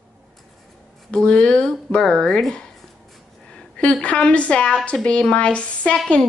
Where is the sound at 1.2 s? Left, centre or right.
Left.